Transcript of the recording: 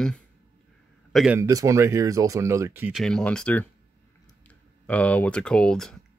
Again, this one right here is also another keychain monster. What's it called?